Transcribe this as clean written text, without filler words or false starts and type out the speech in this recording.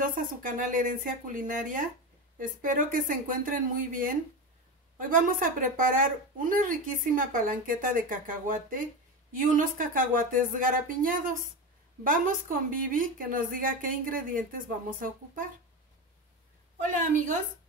A su canal Herencia Culinaria. Espero que se encuentren muy bien. Hoy vamos a preparar una riquísima palanqueta de cacahuate y unos cacahuates garapiñados. Vamos con Vivi que nos diga qué ingredientes vamos a ocupar. Hola amigos,